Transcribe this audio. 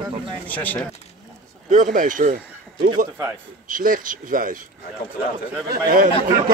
Zes, hè? Burgemeester, hoeveel? Ik heb er vijf. Slechts vijf. Hij komt te laat, hè?